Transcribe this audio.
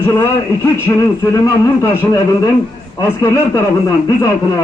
İki kişinin Süleyman Muntaş'ın evinden askerler tarafından gözaltına.